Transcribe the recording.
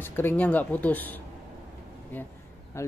Sekringnya nggak putus ya.